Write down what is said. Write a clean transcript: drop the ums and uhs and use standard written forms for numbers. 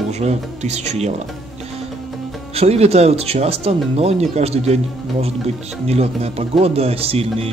уже 1000 евро. Шары летают часто, но не каждый день. Может быть нелетная погода, сильный